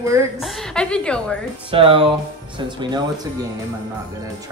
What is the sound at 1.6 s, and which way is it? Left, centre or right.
Speech, centre.